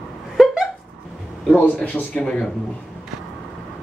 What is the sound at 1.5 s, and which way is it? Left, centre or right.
Speech, left.